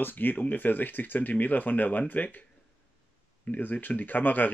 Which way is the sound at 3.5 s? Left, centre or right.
Left.